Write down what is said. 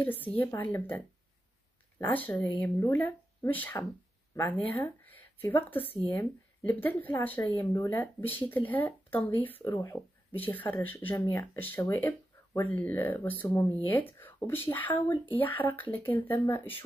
الصيام على البدن ال10 أيام الأولى مش حم، معناها في وقت الصيام البدن في ال10 أيام الأولى باش يتلهى بتنظيف روحه، باش يخرج جميع الشوائب والسموميات، وباش يحاول يحرق لكن ثم.